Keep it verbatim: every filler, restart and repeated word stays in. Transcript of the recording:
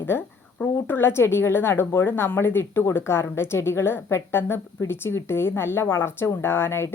ഇത് റൂട്ടുള്ള ചെടികൾ നടുമ്പോൾ നമ്മളിത് ഇട്ട് കൊടുക്കാറുണ്ട്. ചെടികൾ പെട്ടെന്ന് പിടിച്ച് കിട്ടുകയും നല്ല വളർച്ച ഉണ്ടാകാനായിട്ട്.